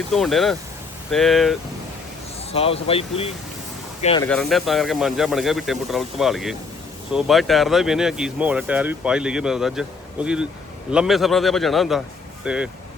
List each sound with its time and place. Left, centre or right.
0.1 s speech: centre
2.5 s speech: centre
4.3 s speech: centre